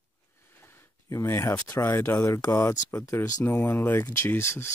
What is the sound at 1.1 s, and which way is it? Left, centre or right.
Speech, left.